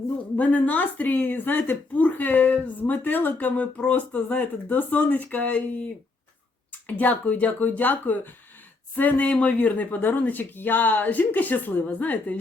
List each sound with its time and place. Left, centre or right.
0.3 s a woman's voice: left
7.0 s a woman's voice: left